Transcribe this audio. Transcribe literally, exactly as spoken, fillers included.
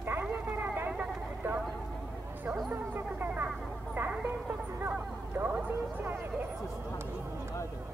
ナイアガラ大瀑布と小三尺玉さん連発の同時打ち上げです。